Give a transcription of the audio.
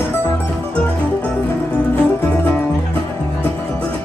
(no speech)